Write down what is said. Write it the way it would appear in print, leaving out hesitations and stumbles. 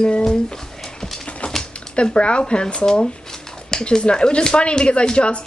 And then the brow pencil, which is funny because I just